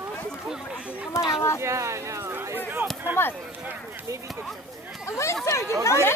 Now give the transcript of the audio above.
Come on, Ella. Yeah, I know. Come on. Maybe you could. Alyssa, you got